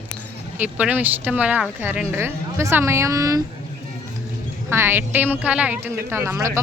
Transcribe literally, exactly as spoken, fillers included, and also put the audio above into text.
ഇപ്പോഴും ഇഷ്ടം പോലെ ആൾക്കാരുണ്ട്. ഇപ്പം സമയം ആ എട്ടേ മുക്കാലായിട്ടുണ്ട് കേട്ടോ. നമ്മളിപ്പം.